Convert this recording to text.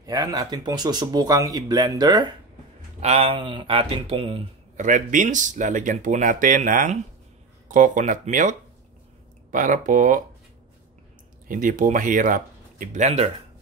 Yan, atin pong susubukang i-blender ang atin pong red beans. Lalagyan po natin ng coconut milk para po hindi po mahirap i-blender.